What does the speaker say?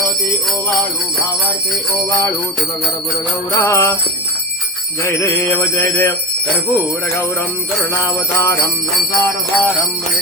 ओवाळू भावार्थे ओवाळू तुझ कर्पूर गौरा. जय देव जय देव. कर्पूर गौरम करुणावतारम संसार सारम.